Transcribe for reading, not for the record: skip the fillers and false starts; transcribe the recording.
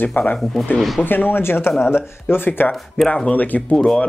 E parar com o conteúdo, porque não adianta nada eu ficar gravando aqui por hora.